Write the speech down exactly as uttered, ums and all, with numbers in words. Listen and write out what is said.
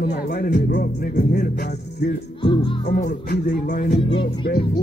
Like lighting it up, nigga, anybody can get it. Ooh, I'm on a P J lighting it up, back.